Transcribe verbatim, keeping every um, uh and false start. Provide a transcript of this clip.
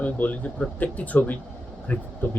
আমি বলি যে প্রত্যেকটি ছবির কৃতিত্ব।